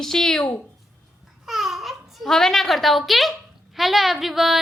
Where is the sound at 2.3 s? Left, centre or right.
Centre.